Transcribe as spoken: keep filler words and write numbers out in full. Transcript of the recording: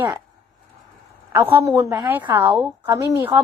เอาข้อมูลไปให้เขา เขาไม่มีข้อ